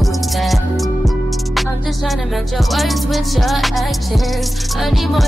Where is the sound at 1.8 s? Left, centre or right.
Centre.